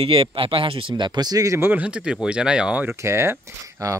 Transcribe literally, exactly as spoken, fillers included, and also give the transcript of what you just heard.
이게 빠이빠이 할 수 있습니다. 벌써 여기 지금 먹은 흔적들이 보이잖아요. 이렇게 어,